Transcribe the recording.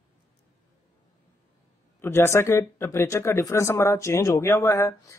तो जैसा कि टेम्परेचर का डिफरेंस हमारा चेंज हो गया हुआ है।